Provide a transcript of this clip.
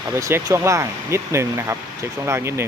เอาไปเช็คช่วงล่างนิดนึงนะครับ เช็คช่วงล่างนิดนึง